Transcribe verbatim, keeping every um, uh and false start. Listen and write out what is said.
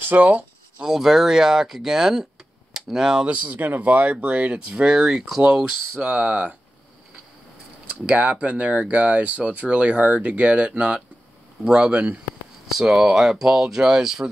So, little Variac again. Now this is going to vibrate. It's very close uh, gap in there, guys, so it's really hard to get it not rubbing. So I apologize for